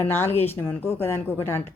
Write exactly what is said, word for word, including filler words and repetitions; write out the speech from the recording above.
నాలుగు వేసినాం అనుకో, ఒకదానికి ఒకటి అంటు.